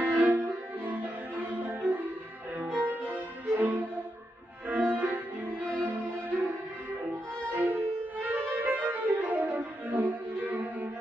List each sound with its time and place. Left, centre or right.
0.0 s music: right
5.8 s violin: centre
8.2 s music: centre